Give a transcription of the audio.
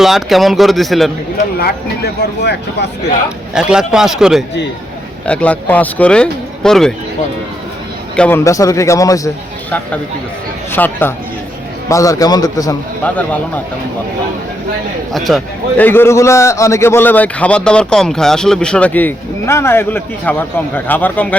লাট কেমন করে দিছিলেন? এগুলো লাট নিলে পড়বো 105 করে। 1 লাখ 5 করে? জি। 1 লাখ 5 করে পড়বে। কেমন বেচা বিক্রি কেমন হয়েছে? 60টা বিক্রি করছে। 60টা। বাজার কেমন দেখতেছেন? বাজার ভালো না, তেমন ভালো না। আচ্ছা, এই গরুগুলা অনেকে বলে ভাই খাবার দাবার কম খায়, আসলে বিষয়টা কি? না না, এগুলো কি খাবার কম খায়? খাবার কম খায়।